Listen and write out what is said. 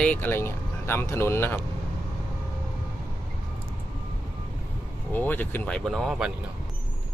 ๆอะไรเงี้ยตามถนนนะครับ โอ้จะขึ้นไหวบ่เนาะบ้านนี้เนาะ